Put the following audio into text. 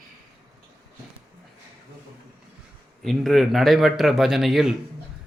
இன்று நடைபெற்ற பஜனையில்.